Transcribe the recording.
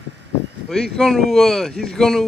Well, he's going to.